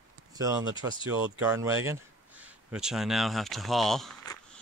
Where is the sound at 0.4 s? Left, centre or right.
Centre.